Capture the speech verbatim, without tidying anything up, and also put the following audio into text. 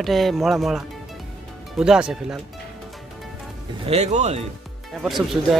मोड़ा मोड़ा उदास है फिलहाल। है कौन? यहाँ पर सब सुविधा।